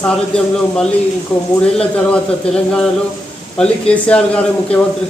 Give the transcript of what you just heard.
సారథ్యంలో మళ్ళీ ఇంకో 3 ఏళ్ల తర్వాత తెలంగాణలో మళ్ళీ కేసీఆర్ గారే ముఖ్యమంత్రి.